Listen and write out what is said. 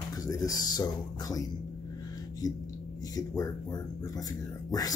Because it is so clean. You could, where's my finger? Where's